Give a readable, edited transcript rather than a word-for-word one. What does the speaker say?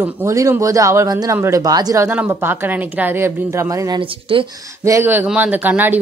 ஒளிரும் போது அவள் வந்து நம்மளுடைய பாஜிராவ் தான் நம்ம பார்க்க நினைக்கிறாரு அப்படின்ற மாதிரி நினச்சிக்கிட்டு வேக வேகமாக அந்த கண்ணாடி.